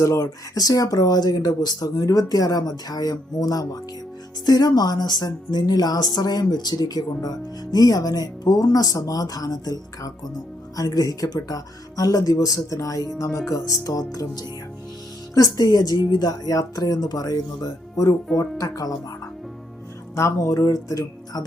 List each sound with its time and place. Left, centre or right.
0.0 s speech: left
10.8 s speech: left
20.1 s speech: left